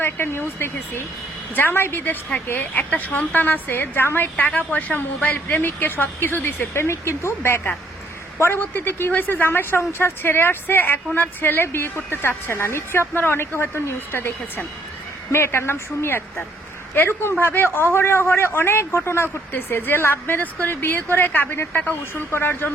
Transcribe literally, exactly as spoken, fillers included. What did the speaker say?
একটা নিউজ দেখেছি, জামাই বিদেশ থাকে, একটা সন্তান আছে, জামাই টাকা পয়সা মোবাইল প্রেমিককে সবকিছু দিছে, প্রেমিক কিন্তু বেকার। পরবর্তীতে কি হয়েছে, জামাই সংসার ছেড়ে আসছে, এখন আর ছেলে বিয়ে করতে চাচ্ছে না। নিশ্চয়ই আপনারা অনেকে হয়তো নিউজটা দেখেছেন। মেয়েটার নাম সুমি আক্তার। এরকম ভাবে অহরে অহরে অনেক ঘটনা ঘটতেছে যে লাভ ম্যারেজ করে বিয়ে করে কাবিনের টাকা উসুল করার জন্য।